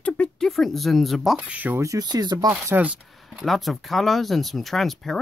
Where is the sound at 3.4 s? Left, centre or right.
Centre.